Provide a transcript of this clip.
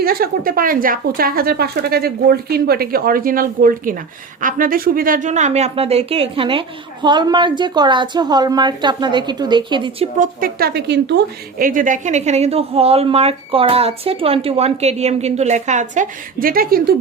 জিজ্ঞাসা করতে পারেন যে আপু 4500 টাকা যে গোল্ড কিনবো, এটা কি অরিজিনাল গোল্ড কিনা? আপনাদের সুবিধার জন্য আমি আপনাদেরকে এখানে হলমার্ক যে করা আছে, হলমার্কটা আপনাদেরকে একটু দেখিয়ে দিচ্ছি। প্রত্যেকটাতে কিন্তু এই যে দেখেন, এখানে কিন্তু হলমার্ক করা আছে, 21 KDM কিন্তু লেখা আছে, যেটা কিন্তু।